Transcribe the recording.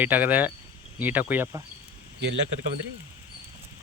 Tight ಆಗದೆ, ನೀಟಾಗಿ ಕುಯ್ಯಪ್ಪ. ಎಲ್ಲ ಕತ್ಕೊಂಬಂದ್ರಿ.